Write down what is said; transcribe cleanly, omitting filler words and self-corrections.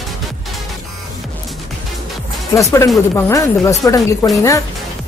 Plus button கொடுத்துருப்பாங்க. இந்த plus button click பண்ணிங்கன்னா